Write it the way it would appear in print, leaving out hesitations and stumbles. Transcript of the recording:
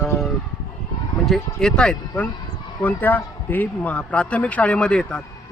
म्हणजे येत आहेत, पण कोणत्या तेही प्राथमिक शाळेमध्ये येतात.